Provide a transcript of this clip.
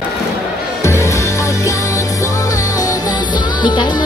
2回の。